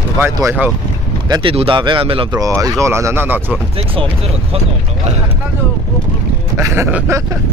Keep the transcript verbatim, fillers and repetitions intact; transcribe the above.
Vai tuai ho. Kan ti du da veng an melom tro Aizawl an na na chuan. Chek som chu ron khon om lo.